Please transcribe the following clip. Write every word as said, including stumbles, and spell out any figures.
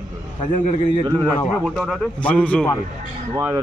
सज्जनगढ़ के नीचे जू बना हुआ है। जू जू।